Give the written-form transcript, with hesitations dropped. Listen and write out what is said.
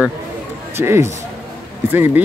Jeez, you think it'd be